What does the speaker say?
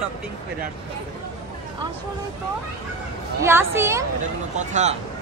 Shopping করে আসতেছে। আসলেই তো ইয়াসিন, এটা কোনো কথা?